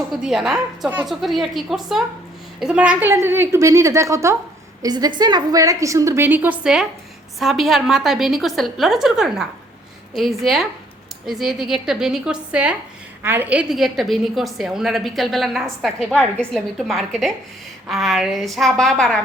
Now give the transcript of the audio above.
Choco দিয়া না, choco choco দিয়া কি করছো? এই তোমার আঙ্কেল আন্টির একটু বেনিটা দেখো তো। এই যে দেখছেন আপু ভাইরা কি সুন্দর বেনি করছে, সাবিহার মাথায় বেনি করছে, লড়াচড় করে না। এই যে এদিকে একটা বেনি করছে আর এদিকে একটা বেনি করছে। ওনারা বিকালবেলা নাস্তা খাইবো। আমি গেছিলাম একটু মার্কেটে, আর সাবাব আর।